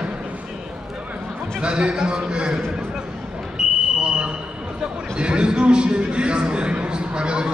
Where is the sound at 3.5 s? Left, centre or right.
Right.